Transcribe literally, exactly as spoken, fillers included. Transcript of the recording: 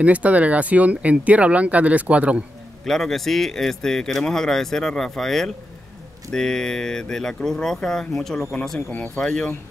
En esta delegación en Tierra Blanca del Escuadrón. Claro que sí, este, queremos agradecer a Rafael de, de la Cruz Roja, muchos lo conocen como Fallo.